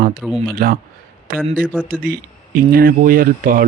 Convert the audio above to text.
മാത്രവുമല്ല, തന്റെ പദ്ധതി ഇങ്ങനെ പോയാൽ.